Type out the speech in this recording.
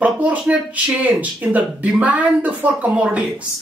Proportionate change in the demand for commodity X.